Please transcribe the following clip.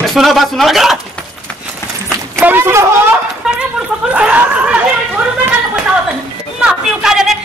सुना बात सुना। बाबू सुना। माफी का जाने।